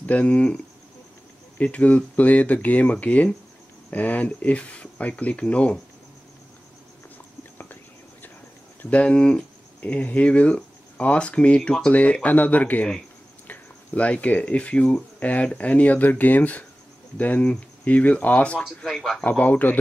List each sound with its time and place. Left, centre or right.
0.0 s speech: centre
1.6 s speech: centre
7.5 s whispering: left
8.9 s speech: centre
18.9 s speech: centre
19.2 s speech: centre